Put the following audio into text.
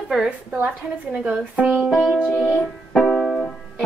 Verse, the left hand is going to go C, E, G,